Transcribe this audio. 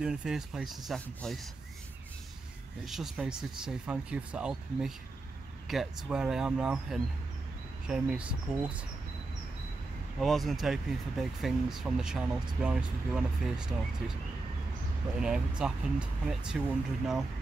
Doing first place and second place. It's just basically to say thank you for helping me get to where I am now and showing me support. I wasn't hoping for big things from the channel, to be honest with you, when I first started, but you know, it's happened. I'm at 200 now.